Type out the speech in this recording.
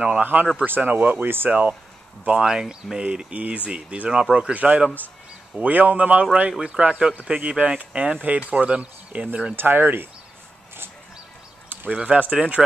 Own 100% of what we sell, buying made easy. These are not brokeraged items. We own them outright. We've cracked out the piggy bank and paid for them in their entirety. We have a vested interest.